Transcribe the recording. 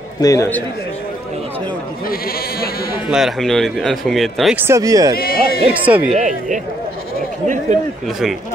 22. الله يرحم الوالدين. 1100 درهم. يكسبيات يكسبيات الفن.